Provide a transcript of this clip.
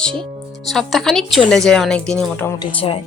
সপ্তাহখানিক চলে যায়, অনেক দিনই মোটামুটি যায়।